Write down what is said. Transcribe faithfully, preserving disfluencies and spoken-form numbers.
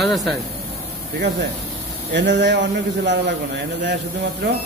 ঠিক আছে, এনে যায় অন্য কিছু লাগা লাগবে না, এনে যায় শুধুমাত্র।